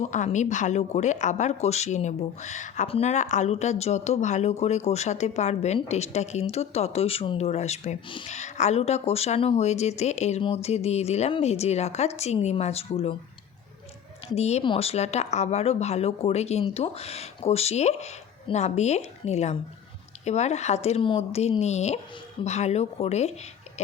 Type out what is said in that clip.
আমি ভালো করে আবার কষিয়ে নেব। আপনারা আলুটা যত ভালো করে কষাতে পারবেন, টেস্টটা কিন্তু ততই সুন্দর আসবে। আলুটা কষানো হয়ে যেতে এর মধ্যে দিয়ে দিলাম ভেজে রাখা চিংড়ি মাছগুলো। দিয়ে মশলাটা আবারও ভালো করে কিন্তু কষিয়ে নাবিয়ে নিলাম। এবার হাতের মধ্যে নিয়ে ভালো করে।